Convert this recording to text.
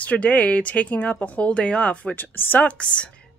Day taking up a whole day off, which sucks.